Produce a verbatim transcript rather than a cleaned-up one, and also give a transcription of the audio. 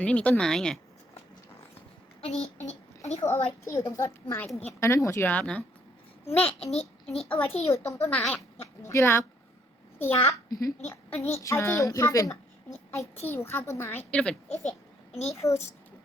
ไม่มีต้นไม้ไง อันนี้ อันนี้ อันนี้คือเอาไว้ที่อยู่ตรงต้นไม้ตรงเนี้ย อันนั้นหัวยีราฟนะ แม่ อันนี้ อันนี้เอาไว้ที่อยู่ตรงต้นไม้อ่ะเนี่ยเนี่ย ยีราฟ ยีราฟ อือฮึ อันนี้ อันนี้ไอที่อยู่ข้างต้นไม้อันนี้ไอที่อยู่ข้างต้นไม้ Elephant เอฟเฟกอันนี้คือ